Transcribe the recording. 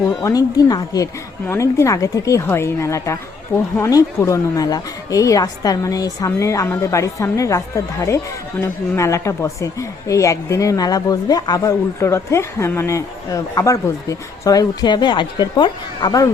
অনেক দিন আগের, অনেক দিন আগে থেকেই হয় এই মেলাটা, অনেক পুরনো মেলা। এই রাস্তার মানে এই সামনের, আমাদের বাড়ির সামনের রাস্তার ধারে মানে মেলাটা বসে। এই একদিনের মেলা বসবে, আবার উল্টো রথে মানে আবার বসবে, সবাই উঠে যাবে আজকের পর আবার।